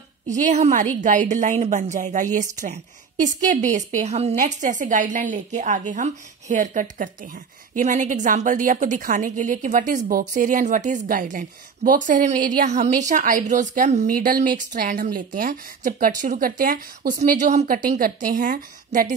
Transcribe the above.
ये हमारी गाइडलाइन बन जाएगा ये स्ट्रैंड। इसके बेस पे हम नेक्स्ट ऐसे गाइडलाइन लेके आगे हम हेयर कट करते हैं। ये मैंने एक एग्जांपल दिया आपको दिखाने के लिए कि what is box area and what is guideline. Box area हमेशा आईब्रोज का मिडल में एक स्ट्रैंड हम लेते हैं जब कट शुरू करते हैं, उसमें जो हम कटिंग करते हैं दैट is.